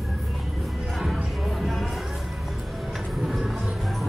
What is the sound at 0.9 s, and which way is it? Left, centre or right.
Music, centre.